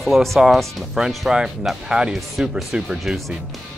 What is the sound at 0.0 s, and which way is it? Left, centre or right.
Speech, centre.